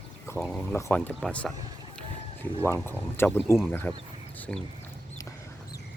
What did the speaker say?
ของนครจำปาสัก คือวังของเจ้าบุญอุ้มนะครับ ซึ่ง